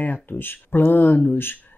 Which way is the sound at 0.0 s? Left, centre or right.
Left.